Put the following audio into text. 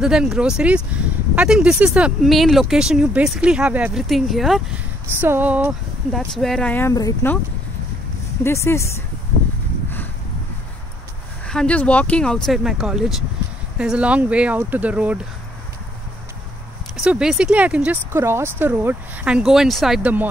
Than groceries, I think this is the main location. You basically have everything here. So that's where I am right now. I'm just walking outside my college. There's a long way out to the road. So basically I can just cross the road and go inside the mall.